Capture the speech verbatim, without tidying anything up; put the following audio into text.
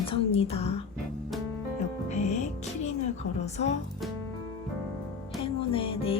완성입니다. 옆에 키링을 걸어서 행운의 네.